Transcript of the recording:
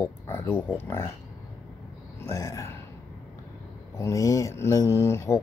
6ดู6นะ นี่ ตรงนี้1 6